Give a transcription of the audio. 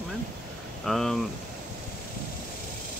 Man.